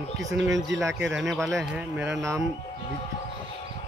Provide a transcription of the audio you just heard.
किशनगंज जिला के रहने वाले हैं। मेरा नाम।